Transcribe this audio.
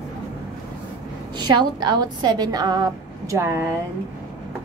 Shout out 7 Up dyan.